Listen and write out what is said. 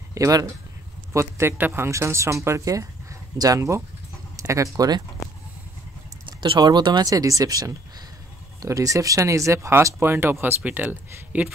এবার প্রত্যেকটা ফাংশন সম্পর্কে জানবো এক এক করে। তো সবার প্রথমে আছে রিসেপশন। তো reception is a first point of hospital. It